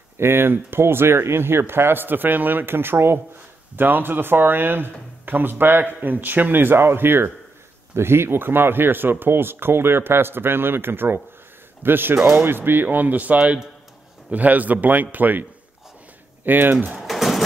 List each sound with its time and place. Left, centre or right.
0.2 s speech: right
12.2 s speech: right
12.4 s a man's voice: right
16.4 s speech: right
17.0 s bird: centre